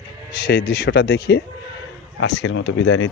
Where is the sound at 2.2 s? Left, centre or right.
Left.